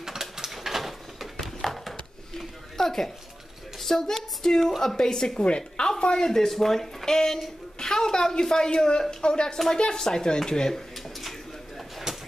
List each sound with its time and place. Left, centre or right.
0.0 s sewing machine: centre
0.5 s a sound: centre
3.8 s a woman's voice: centre
5.8 s a woman's voice: left
6.4 s a woman's voice: centre
7.1 s a woman's voice: centre
10.7 s a sound: centre